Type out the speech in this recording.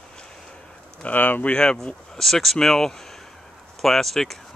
We have 6 mil plastic.